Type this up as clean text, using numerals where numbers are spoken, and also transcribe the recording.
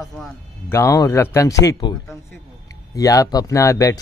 गांव रतनसीपुर। ये आप अपना बैठ।